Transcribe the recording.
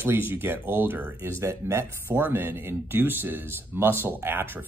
As you get older, is that metformin induces muscle atrophy.